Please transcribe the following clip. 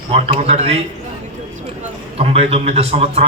మొట్టమొదటిది 99 సంవత్సరాలు.